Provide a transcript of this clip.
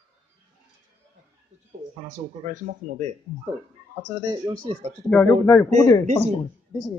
ちょっとお話をお伺いしますので、ちょっとあちらでよろしいですか？ちょっといや、よくないよ。ここでレジに。